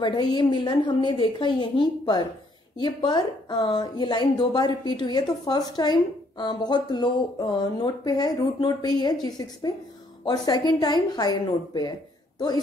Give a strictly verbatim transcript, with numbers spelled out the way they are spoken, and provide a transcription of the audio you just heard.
Word है ये मिलन हमने देखा यहीं पर। ये पर आ, ये लाइन दो बार रिपीट हुई है, तो फर्स्ट टाइम बहुत लो नोट पे है, रूट नोट पे ही है जी सिक्स पे, और second time higher note पे है। तो इस।